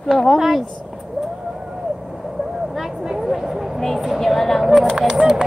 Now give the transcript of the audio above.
Los ovnis. Max, Max, Max, Max. Lacey, llévala a un hotel.